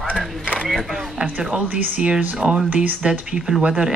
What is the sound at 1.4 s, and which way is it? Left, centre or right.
Speech, right.